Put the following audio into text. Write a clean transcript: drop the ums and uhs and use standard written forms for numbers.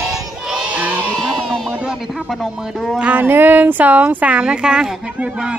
มีท่าประนมมือด้วยมีท่าประนมมือด้วย หนึ่งสองสามนะคะ ให้พูดว่า